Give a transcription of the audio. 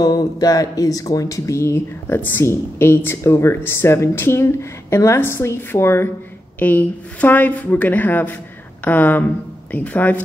That is going to be, let's see, 8 over 17. And lastly, for A5, we're going to have A5.